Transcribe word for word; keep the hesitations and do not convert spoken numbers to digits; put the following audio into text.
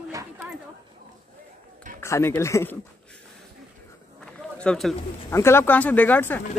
खाने के लिए सब चलते। अंकल आप कहाँ से? देघाट से?